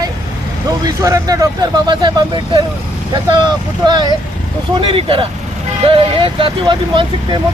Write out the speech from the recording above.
जो विश्वरत्न डॉक्टर बाबासाहेब आंबेडकर याचा पुतळा आहे तो सोनेरी करा. तर हे जातीवादी मानसिकतेमधून.